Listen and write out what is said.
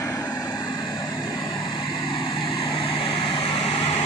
(no speech)